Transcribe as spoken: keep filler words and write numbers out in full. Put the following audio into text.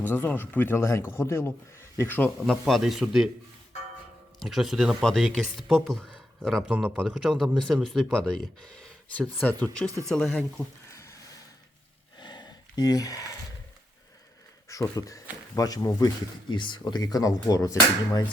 Зазором, щоб повітря легенько ходило. Якщо нападає сюди, якщо сюди нападає якийсь попел, раптом нападає, хоча він там не сильно сюди падає. Все це тут чиститься легенько. І що тут? Бачимо вихід із отакий канал вгору, це піднімається.